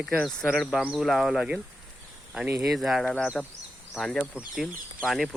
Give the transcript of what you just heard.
एक सरळ बांबू लावावं लागेल आणि हे झाडाला आता फांद्या फुटतील, पाने.